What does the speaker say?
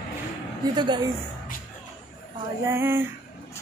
ये तो गाइस आ गए हैं।